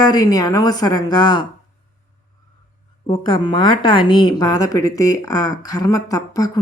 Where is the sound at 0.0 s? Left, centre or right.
Centre.